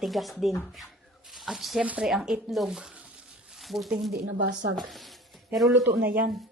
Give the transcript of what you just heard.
Tigas din. At siyempre, ang itlog. Buti hindi nabasag. Pero luto na yan.